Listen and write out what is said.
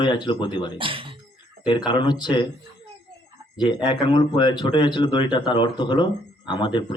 হয়ে যাচ্ছিল প্রতিবারে। এর কারণ হচ্ছে যে এক আঙুল ছোট হয়েছিল দড়িটা, তার অর্থ হলো আমাদের।